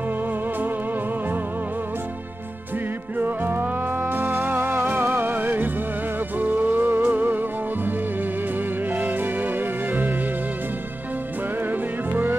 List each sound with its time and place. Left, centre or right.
3.2 s music: right
8.9 s music: right
12.1 s music: right